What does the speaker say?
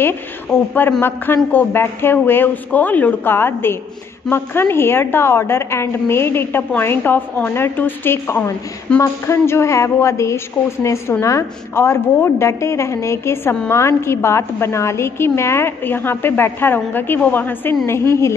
ऊपर मक्खन को बैठे हुए उसको लुढ़का दे। Makhan heard the order and made it a point of honour to stick on. मक्खन जो है वो आदेश को उसने सुना और वो डटे रहने के सम्मान की बात बना ली कि मैं यहाँ पे बैठा रहूँगा, कि वो वहाँ से नहीं हिले।